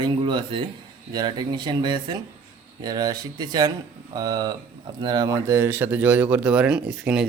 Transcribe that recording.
আছে, যারা টেকনিশিয়ান ভাই আছেন, যারা শিখতে চান, আপনারা আমাদের সাথে যোগাযোগ করতে পারেন। স্ক্রিনে।